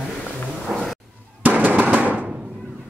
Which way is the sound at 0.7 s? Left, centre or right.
Centre.